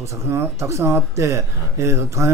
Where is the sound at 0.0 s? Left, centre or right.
Right.